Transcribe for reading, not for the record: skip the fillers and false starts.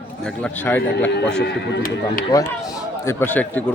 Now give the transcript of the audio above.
1,60,000, 1,65,000 পর্যন্ত দাম কয়। এ পাশে একটি গরু।